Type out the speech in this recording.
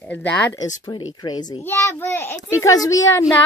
That is pretty crazy. Yeah, but it's because we are now.